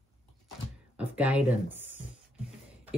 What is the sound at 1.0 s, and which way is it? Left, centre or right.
Speech, centre.